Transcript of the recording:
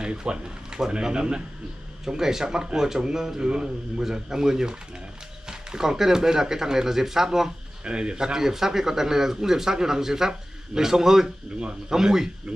Này khuẩn này. Khuẩn nấm này. Chống gầy sạm mắt cua, chống thứ mưa giờ đang mưa nhiều. Đấy. Thế còn cái đây là cái thằng này là diệp sáp đúng không? Cái này diệp sáp. Diệp sáp, cái còn thằng này là cũng diệp sáp nhưng thằng diệp sáp này xông hơi. Đúng rồi. Nó mùi. Đúng.